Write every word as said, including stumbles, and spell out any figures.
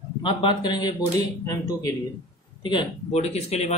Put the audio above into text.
आप बात करेंगे body M to के लिए, ठीक है। बॉडी किसके लिए बात।